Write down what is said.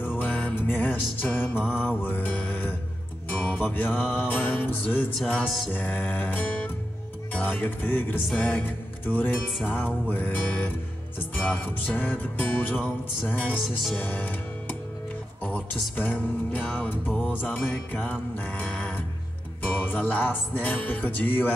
Byłem jeszcze mały, obawiałem życia się. Tak jak tygrysek, który cały ze strachu przed burzą trzęsie się. Oczy swe miałem pozamykane, poza las nie wychodziłem.